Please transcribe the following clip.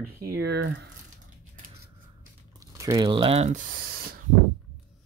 Here, Trey Lance.